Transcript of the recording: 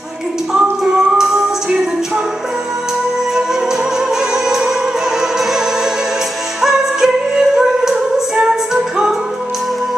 I can almost hear the trumpets as Gabriel sounds the call.